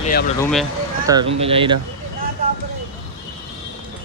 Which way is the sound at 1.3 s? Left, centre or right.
Centre.